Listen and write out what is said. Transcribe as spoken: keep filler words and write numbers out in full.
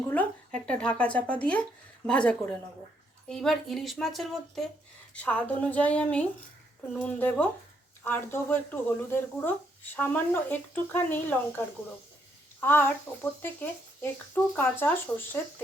গুলো একটা ঢাকা চাপা দিয়ে ভাজা করে নেব। এইবার ইলিশ মাছের মধ্যে স্বাদ অনুযায়ী আমি একটু নুন দেব, আর দেবো একটু হলুদের গুঁড়ো, সামান্য একটুখানি লঙ্কার গুঁড়ো, আর ওপর থেকে একটু কাঁচা সর্ষের তেল।